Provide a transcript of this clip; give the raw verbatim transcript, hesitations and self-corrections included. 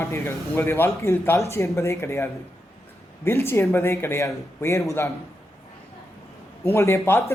மாட்டீர்கள். உங்களுடைய வாழ்க்கையில் தாழ்ச்சி என்பதே கிடையாது, வீழ்ச்சி என்பதே கிடையாது, உயர்வுதான். உங்களுடைய பாத்திர.